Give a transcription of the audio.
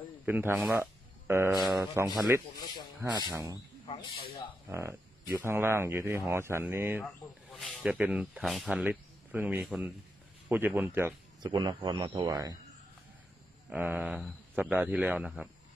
เป็นถังละ2,000 ลิตร5 ถัง อยู่ข้างล่างอยู่ที่หอฉันนี้ จะเป็นถัง1,000 ลิตร ซึ่งมีคนผู้ใจบุญจากสกลนครมาถวาย สัปดาห์ที่แล้วนะครับ